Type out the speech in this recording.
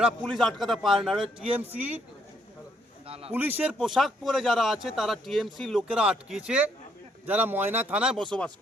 Police আটকাতে পারে না। টিএমসি পুলিশের পোশাক পরে যারা আছে তারা টিএমসি লোকেরা আটকিয়েছে, যারা ময়না থানায় বসবাস।